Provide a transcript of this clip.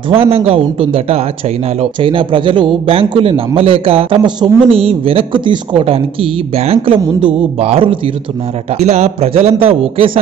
అధ్వానంగా ఉంటుందట చైనాలో. చైనా ప్రజలు బ్యాంకుల్ని నమ్మలేక తమ సొమ్ముని వెనక్కు తీసుకోవడానికి బ్యాంకుల ముందు బారులు తీరుతున్నారట. ఇలా ప్రజలంతా ఒకేసారి